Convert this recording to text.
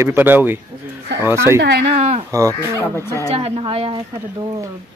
ये भी पनाह हो गई। हाँ सही है ना। हाँ। तो बच्चा है, नहाया है फिर दो।